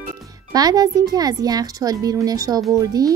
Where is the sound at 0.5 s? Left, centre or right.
Centre.